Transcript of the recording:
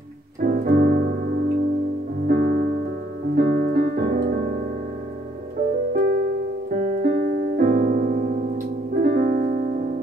(no speech)